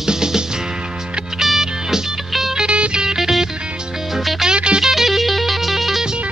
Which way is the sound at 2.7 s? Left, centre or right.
Right.